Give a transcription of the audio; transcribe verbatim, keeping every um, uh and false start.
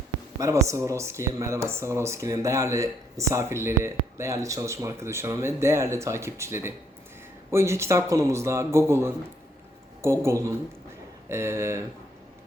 Merhaba Swarovski, merhaba Swarovski'nin değerli misafirleri, değerli çalışma arkadaşlarım ve değerli takipçileri. Bugünkü kitap konumuzda Google'ın Google'un eee